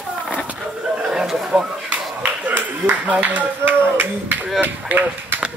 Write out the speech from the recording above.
And the punch. Use my knee. My knee first.